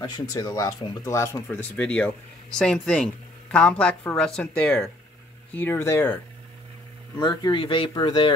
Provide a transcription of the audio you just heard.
I shouldn't say the last one, but the last one for this video. Same thing. Compact fluorescent there. Heater there. Mercury vapor there.